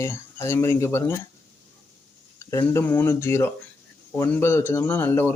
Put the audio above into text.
அதே மாதிரி இங்கே பாருங்கள், 2 3 0 9 வச்சுருந்தோம்னா நல்ல ஒரு.